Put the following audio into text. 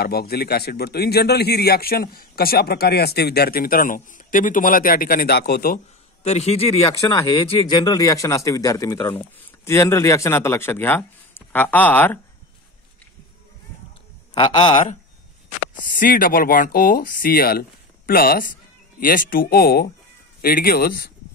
Carboxylic acid बनतो. In general he reaction कशा प्रकारे असते विद्यार्थी मित्रांनो, ते मी तुम्हाला त्या ठिकाणी दाखवतो. तर ही जी रिॲक्शन आहे, याची एक जनरल रिॲक्शन असते विद्यार्थी मित्रांनो. ती जनरल रिॲक्शन आता लक्षात घ्या. हा R C double bond O Cl plus H2O, it gives.